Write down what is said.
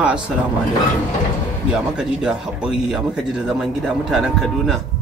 Assalamu alaikum. Ya maka ji da haƙuri, ya maka ji da zaman gida, mutanen Kaduna?